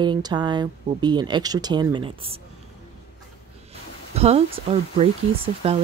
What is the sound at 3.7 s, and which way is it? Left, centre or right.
Speech, right.